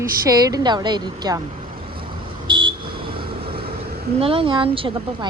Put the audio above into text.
ഈ ഷെയ്ഡിന്റെ അവിടെ ഇരിക്കാം. ഇന്നലെ ഞാൻ ചെന്നപ്പോൾ.